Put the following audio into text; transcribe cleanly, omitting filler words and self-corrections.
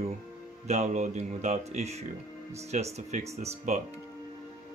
Downloading without issue. It's just to fix this bug.